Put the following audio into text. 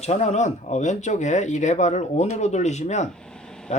전원은 왼쪽에 이 레버를 ON으로 돌리시면.